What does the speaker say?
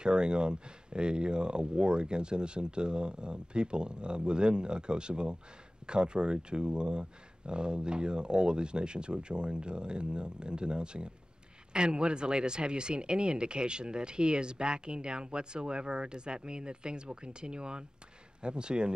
Carrying on a war against innocent people within Kosovo, contrary to all of these nations who have joined in denouncing it. And what is the latest? Have you seen any indication that he is backing down whatsoever? Does that mean that things will continue on? I haven't seen